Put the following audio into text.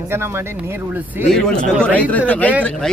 ಹೆಂಗನ ಮಾಡಿ ನೀರು ಉಳಿಸಿ. ನೀರು ಉಳಿಸ್ಬೇಕು ರೈತರ.